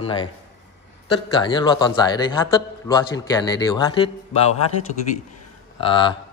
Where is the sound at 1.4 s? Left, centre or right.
Centre.